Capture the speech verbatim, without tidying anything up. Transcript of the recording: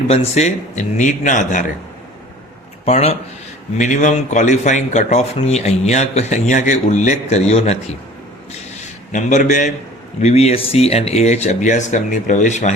બનશે નીટના આધારે, પણ minimum qualifying cut ઓફની અહીંયા અહીંયા કંઈ ઉલ્લેખ કર્યો નથી. નંબર બે, બીબીએસસી એન્ડ એએચ અભ્યાસક્રમની પ્રવેશ માહિતી.